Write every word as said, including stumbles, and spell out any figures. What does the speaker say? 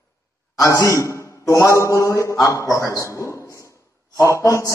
আজি তোমালোকলৈ আগবঢ়াইছো সপ্তম।